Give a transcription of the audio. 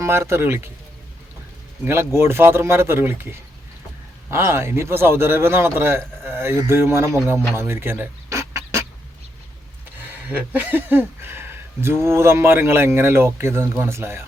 മാരെ തെറി വിളിക്ക്, നിങ്ങളെ ഗോഡ് ഫാദർമാരെ തെറി വിളിക്ക്. ഇനിയിപ്പോൾ സൗദി അറേബ്യ എന്നാണ് അത്ര യുദ്ധവിമാനം പൊങ്ങാൻ പോണം അമേരിക്കേന്റെ. ജൂതന്മാർ നിങ്ങളെങ്ങനെ ലോക്ക് ചെയ്ത് നിങ്ങൾക്ക് മനസ്സിലായ?